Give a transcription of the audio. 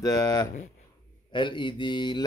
LED.